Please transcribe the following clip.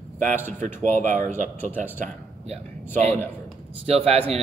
Fasted for 12 hours up till test time. Yeah. Solid effort. Still fasting.